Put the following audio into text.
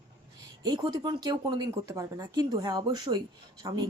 এই ক্ষতিপূরণ কেউ কোনোদিন করতে পারবে না। কিন্তু হ্যাঁ, অবশ্যই সামনে।